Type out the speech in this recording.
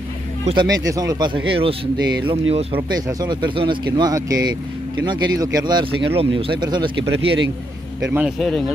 Justamente son los pasajeros del ómnibus Propesa, son las personas que no han querido quedarse en el ómnibus. Hay personas que prefieren permanecer en el